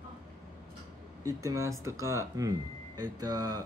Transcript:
行ってますとか、うん。